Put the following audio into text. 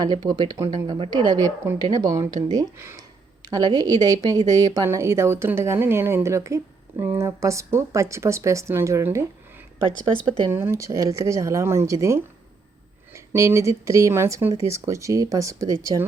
మళ్ళీ పోపు పెట్టుకుంటాం కాబట్టి ఇలా వేపుకుంటేనే బాగుంటుంది. అలాగే ఇది అయిపోయి ఇది అవుతుండగానే నేను ఇందులోకి పసుపు, పచ్చి పసుపు వేస్తున్నాను చూడండి. పచ్చి పసుపు తినడం హెల్త్కి చాలా మంచిది. నేను ఇది 3 మంత్స్ కింద తీసుకొచ్చి పసుపు తెచ్చాను.